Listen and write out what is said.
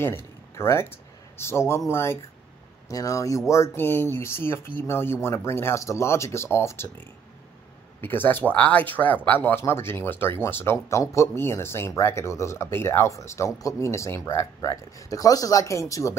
Virginity, correct? So I'm like, you know, you working, you see a female, you want to bring it house. The logic is off to me. Because that's why I traveled. I lost my virginity when I was 31. So don't put me in the same bracket with those beta alphas. Don't put me in the same bracket. The closest I came to a